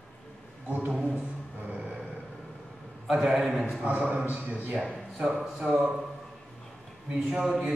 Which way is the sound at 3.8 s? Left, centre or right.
Right.